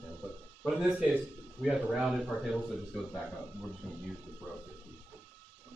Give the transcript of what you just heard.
But in this case, we have to round it for our table, so it just goes back up. We're just going to use this row 50.